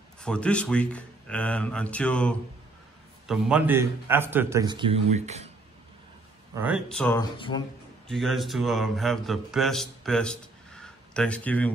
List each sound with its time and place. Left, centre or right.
0.2 s a man's voice: centre; by 5.5 s right
6.5 s speech: centre
7.3 s speech: centre
8.1 s speech: centre